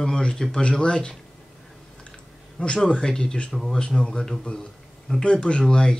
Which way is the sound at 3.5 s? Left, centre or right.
Centre.